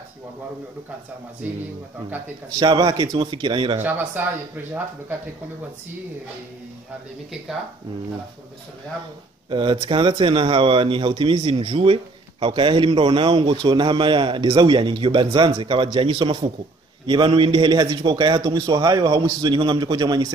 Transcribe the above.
Wandru warumi wado kantsa mwaziri, wata wakati kasi. Sha pvaha ketsi mfikira ni raha. Sha pvasa, ye projet hatru ndo kate kombe pvontsi, hale mikeka, halafu ndo somo yapvo. Tsikandza tsena hawa ni hautimizi ndjuwe, haukaya heli mndru aonao ngotsona hama ya ndeza uyani ngiyo bandzandze, kapvadjanyiswa mafuko. Ye pvanu indi heli hazi djuka ukaya hata mwiso hayo, hau mwisizoni ho ngamdjo kodja mwanyise.